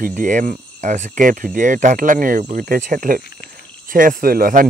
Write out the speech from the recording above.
PDF စကဲ PDF တၢ်ကျါန့ၣ် ပကတဲဆဲးသွဲၣ်လိာ်သး